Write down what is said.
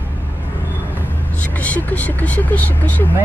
Şıkı şıkı şıkı şıkı şıkı şıkı.